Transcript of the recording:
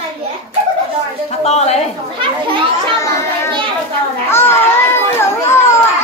Hát to đấy. Hát thế cho mọi người nghe.